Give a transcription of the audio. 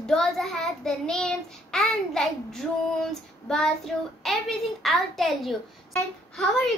Dolls I have, their names and like rooms, bathroom, everything I'll tell you. And how are you?